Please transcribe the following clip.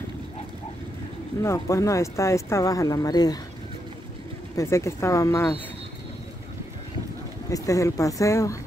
No, pues no, está baja la marea. Pensé que estaba más. Este es el paseo.